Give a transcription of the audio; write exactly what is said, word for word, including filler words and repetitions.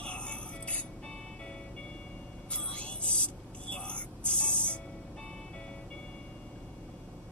Girls Locks.